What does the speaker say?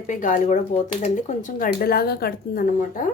గాలి కూడా పోతుందండి, కొంచెం గడ్డలాగా కడుతుంది అనమాట.